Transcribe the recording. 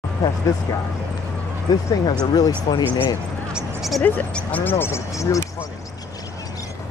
Past this guy. This thing has a really funny name. What is it? I don't know, but it's really funny.